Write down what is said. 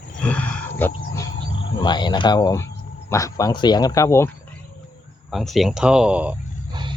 รถ ใหม่นะครับผม มาฟังเสียงกันครับผม ฟังเสียงท่อ